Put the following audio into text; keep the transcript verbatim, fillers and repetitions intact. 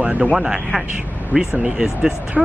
The one I hatched recently is this turtle.